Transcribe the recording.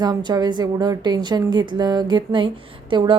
एक्झामच्या वेळेस एवढं टेन्शन घेत नाही तेवढं.